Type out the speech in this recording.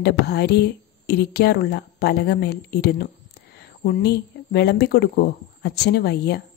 ഭാര്യ ഇരിക്കാറുള്ള പലകമേൽ ഇരുന്നു. ഉണ്ണി വിളമ്പിക്കൊടുക്കുവോ? അച്ഛന് വയ്യ.